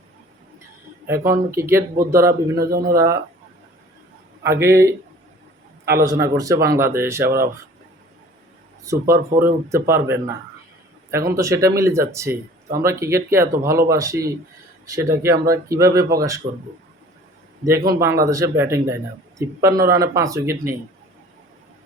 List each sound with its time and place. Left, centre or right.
1.0 s speech: centre
2.6 s speech: right
2.9 s speech: centre
4.4 s speech: centre
6.0 s speech: centre
8.8 s speech: centre
17.6 s speech: centre